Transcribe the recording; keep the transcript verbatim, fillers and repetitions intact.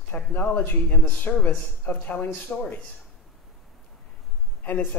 Technology in the service of telling stories. And it's